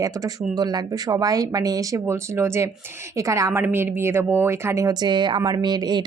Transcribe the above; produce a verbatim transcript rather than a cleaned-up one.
এতটা সুন্দর লাগবে। সবাই মানে এসে বলছিল যে এখানে আমার মেয়ের বিয়ে দেবো, এখানে হচ্ছে আমার মেয়ের।